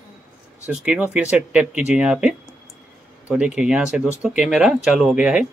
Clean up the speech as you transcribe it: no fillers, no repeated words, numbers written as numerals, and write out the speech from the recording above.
Screen में फिर से टैप कीजिए यहाँ पे। तो देखिए यहाँ से दोस्तों कैमरा चालू हो गया है।